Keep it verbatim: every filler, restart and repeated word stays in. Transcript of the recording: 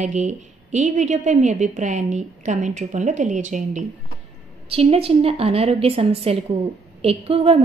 అలాగే ఈ వీడియోపై మీ అభిప్రాయాన్ని కమెంట్ రూపంలో తెలియజేయండి. చిన్న చిన్న అనారోగ్య సమస్యలకు ఎక్కువగా.